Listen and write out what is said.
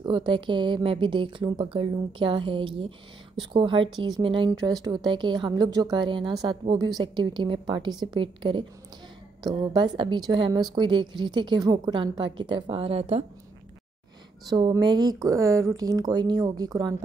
होता है कि मैं भी देख लूँ, पकड़ लूँ, क्या है ये। उसको हर चीज़ में ना इंटरेस्ट होता है कि हम लोग जो कर रहे हैं ना, साथ वो भी उस एक्टिविटी में पार्टिसिपेट करे। तो बस अभी जो है मैं उसको ही देख रही थी कि वो कुरान पाक की तरफ आ रहा था। सो मेरी रूटीन कोई नहीं होगी कुरान।